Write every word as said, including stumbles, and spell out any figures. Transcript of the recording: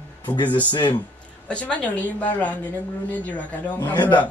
Tugezeseemu. Okimanyi oluyimba lwange ne Grenade lwakadongo. Ngenda.